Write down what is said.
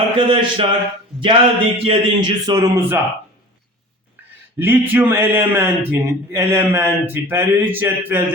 Arkadaşlar, geldik 7. sorumuza. Lityum elementi periyodik cetvelde.